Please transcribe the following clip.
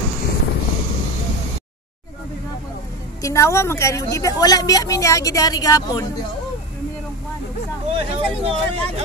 Tinawa man kani di wala biya mi niagi dari gapon.